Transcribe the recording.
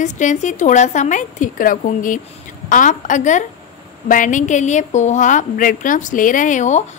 Consistency थोड़ा सा मैं थिक रखूँगी। आप अगर बाइंडिंग के लिए पोहा ब्रेड क्रम्स ले रहे हो।